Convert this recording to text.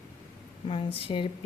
মাংসের।